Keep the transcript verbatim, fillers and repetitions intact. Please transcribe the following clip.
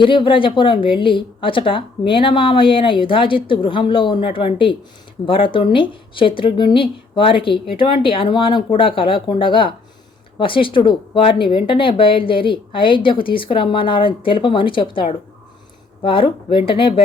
గిరివ్రజపురం వెళ్ళి అచట మేనమామయైన యుధాజిత్తు గృహంలో ఉన్నటువంటి భరతుణ్ణి, శత్రుఘ్నుణ్ణి వారికి ఎటువంటి అనుమానం కూడా కలగకుండగా వశిష్ఠుడు వారిని వెంటనే బయలుదేరి అయోధ్యకు తీసుకురమ్మన్నారని తెలుపమని చెప్తాడు. వారు వెంటనే.